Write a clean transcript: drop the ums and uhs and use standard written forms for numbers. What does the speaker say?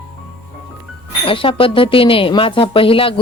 अशा पद्धतीने माझा पहिला.